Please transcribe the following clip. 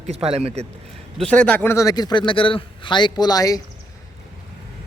नक्कीच पाहायला मिळते. दुसरे दाखवण्याचा नक्कीच प्रयत्न करेल. हा एक पोल आहे.